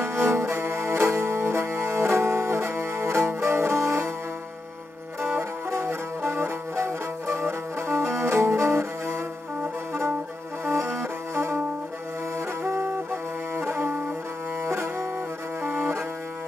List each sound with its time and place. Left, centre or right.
0.0 s music: right
5.2 s music: right
10.6 s music: right
15.6 s music: right